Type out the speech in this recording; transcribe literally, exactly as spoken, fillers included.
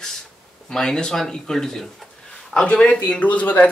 Minus one equal to zero. अब जो मैंने तीन रूल्स बताए।